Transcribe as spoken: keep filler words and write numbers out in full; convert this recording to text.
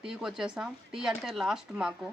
టీకి వచ్చేసాం. టీ అంటే లాస్ట్ మాకు.